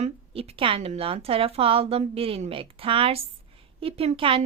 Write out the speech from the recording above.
İpi kendimden tarafa aldım. Bir ilmek ters. İpim kendim.